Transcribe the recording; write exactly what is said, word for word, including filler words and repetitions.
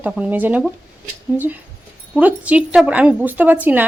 তখন মেজে নেব। পুরো চিটটা আমি বুঝতে পারছি না।